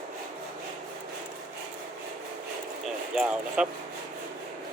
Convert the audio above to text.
ยาวนะครับ